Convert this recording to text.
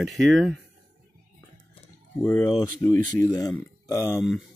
Right here. Where else do we see them?